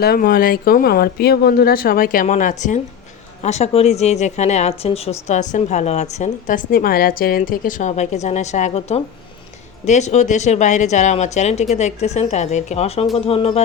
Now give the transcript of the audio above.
আসসালামু আলাইকুম আমার প্রিয় বন্ধুরা, সবাই কেমন আছেন? আশা করি যে যেখানে আছেন সুস্থ আছেন, ভালো আছেন। তাসনিম আয়রা চ্যানেল থেকে সবাইকে জানাই স্বাগতম। দেশ ও দেশের বাইরে যারা আমার চ্যানেলটিকে দেখতেছেন তাদেরকে অসংখ্য ধন্যবাদ।